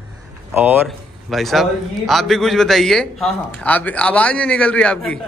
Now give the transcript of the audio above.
और भाई साहब आप भी कुछ बताइए। हाँ। आप आवाज़ नहीं निकल रही आपकी।